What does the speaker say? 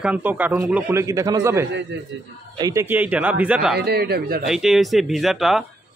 তো কার্টুনগুলো খুলে কি দেখানো যাবে? এইটা কি এইটা না ভিজাটা? এইটাই হচ্ছে ভিজাটা।